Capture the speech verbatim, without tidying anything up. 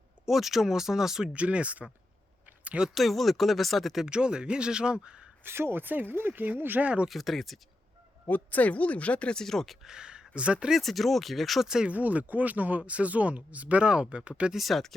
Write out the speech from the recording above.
От в чому основна суть бджільництва. І от той вулик, коли ви садите бджоли, він же ж вам все, оцей вулик йому вже років тридцять. От цей вулик вже тридцять років. За тридцять років, якщо цей вулик кожного сезону збирав би по п'ятдесят.